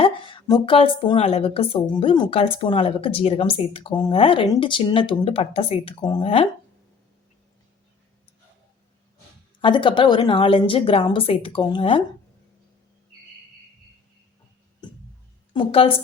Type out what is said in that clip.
3/4 spoon அளவுக்கு சோம்பு, 3/4 spoon அளவுக்கு ஜீரகம் சேர்த்துக்கோங்க. 2 சின்ன துண்டு பட்டை சேர்த்துக்கோங்க. அதுக்கப்புறம் ஒரு 4-5 கிராம்பு சேர்த்துக்கோங்க. 3/4